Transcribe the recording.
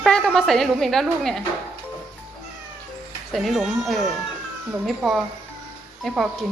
แป้งต้องมาใส่ในหลุมอีกแล้วลูกเนี่ย ใส่ในหลุม เออ หลุมไม่พอ ไม่พอกิน